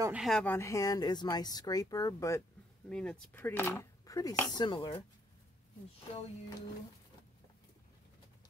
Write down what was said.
Don't have on hand is my scraper, but I mean, it's pretty similar. I can show you.